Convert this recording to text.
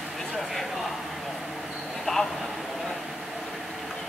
没事，你打我。